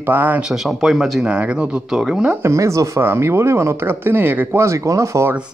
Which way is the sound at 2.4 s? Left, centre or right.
Right.